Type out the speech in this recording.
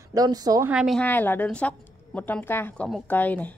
Đơn số 22 là đơn sóc 100k, có một cây này.